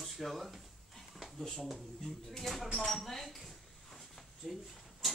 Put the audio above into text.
Schellen. Dat zal nog niet. Twee per man, denk ik. Zie?